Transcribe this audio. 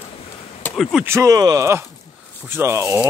어이구추. 봅시다.